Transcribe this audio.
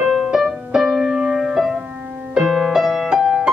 (no speech)